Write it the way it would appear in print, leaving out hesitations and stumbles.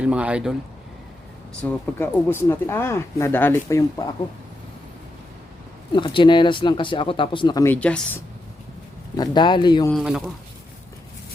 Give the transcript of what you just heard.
Mga idol. So pagkaubos natin, nadali pa yung paa ko. Nakatsinelas lang kasi ako tapos nakamedyas. Nadali yung ano ko.